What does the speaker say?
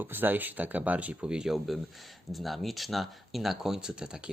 Zdaje się taka bardziej, powiedziałbym, dynamiczna i na końcu te takie